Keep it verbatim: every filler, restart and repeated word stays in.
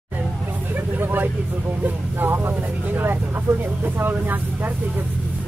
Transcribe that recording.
Protože volají ty blbou. No, pak nevíš, minule, a furt mě ukecával do nějaký karty, že.